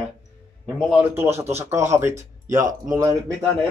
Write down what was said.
Niin mulla on nyt tulossa tuossa kahvit ja mulla ei nyt mitään.